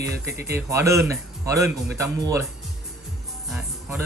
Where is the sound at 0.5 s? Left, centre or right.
Centre.